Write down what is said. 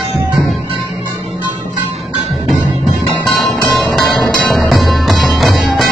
(no speech)